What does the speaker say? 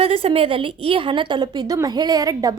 ಸಮಯದಲ್ಲಿ ಈ ಹಣ ತಲುಪಿದ್ದು ಮಹಿಳೆಯರ ಡಬಲ್.